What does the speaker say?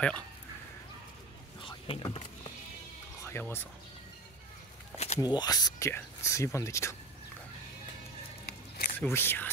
早っ。早いな。早技。うわ、すっげえ。水盤できた。うひゃ。